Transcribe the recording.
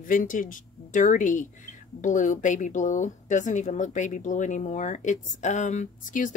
Vintage dirty blue, baby blue. Doesn't even look baby blue anymore. It's, excuse the